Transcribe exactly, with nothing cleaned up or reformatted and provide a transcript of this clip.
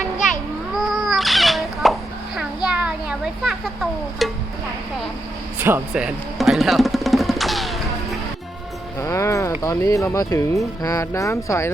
มันใหญ่มากเลยครับ หางยาวเนี่ยไว้ฟาดศัตรูครับสามแสน สามแสนไปแล้ว อ่า ตอนนี้เรามาถึงหาดน้ำใส.